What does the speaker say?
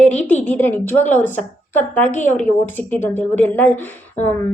ರೀತಿ ಇದ್ದಿದ್ದರೆ ನಿಜವಾಗ್ಲೂ ಅವರು ಸಖತ್ತಾಗಿ ಅವರಿಗೆ ಓಟ್ ಸಿಗ್ತಿತ್ತು ಅಂತ ಹೇಳ್ಬೋದು. ಎಲ್ಲ.